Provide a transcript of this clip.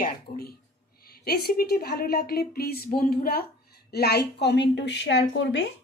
Share করি। রেসিপিটি ভালো লাগলে প্লিজ বন্ধুরা লাইক, কমেন্ট ও শেয়ার করবে।